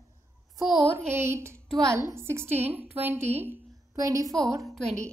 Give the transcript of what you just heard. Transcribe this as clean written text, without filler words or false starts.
4, 8, 12, 16, 20, 24, 28.